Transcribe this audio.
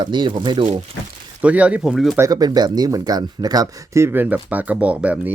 นี้เดี๋ยวผมให้ดู ตัวที่แล้วที่ผมรีวิวไปก็เป็นแบบนี้เหมือนกันนะครับ ที่เป็นแบบปากกระบอกแบบนี้